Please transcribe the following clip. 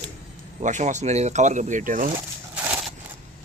వర్షం వస్తుంది, నేను కవర్ కప్పి పెట్టాను.